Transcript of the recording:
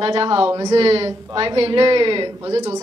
大家好，我们是白频率，我是主持。